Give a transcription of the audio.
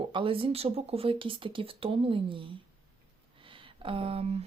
Але з іншого боку, ви якісь такі втомлені.